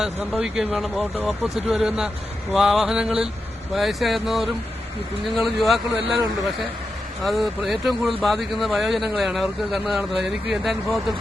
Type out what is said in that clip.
സംഭവിക്കുകയും വേണം. ഓപ്പോസിറ്റ് വരുന്ന വാഹനങ്ങളിൽ വയസ്സായിരുന്നവരും കുഞ്ഞുങ്ങളും യുവാക്കളും എല്ലാവരും ഉണ്ട്. പക്ഷേ അത് ഏറ്റവും കൂടുതൽ ബാധിക്കുന്നത് വയോജനങ്ങളെയാണ്. അവർക്ക് കണ്ണ് കാണത്തില്ല. എനിക്ക് എന്റെ അനുഭവത്തിൽ.